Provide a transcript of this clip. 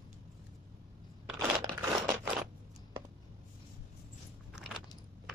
(no speech)